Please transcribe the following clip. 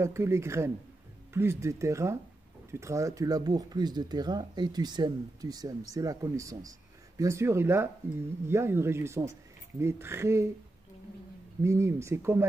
A que les graines. Plus de terrain, tu laboures plus de terrain et tu sèmes, tu sèmes. C'est la connaissance. Bien sûr, il y a une réjouissance, mais très minime. C'est comme